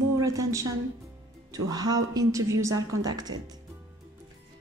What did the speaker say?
More attention to how interviews are conducted.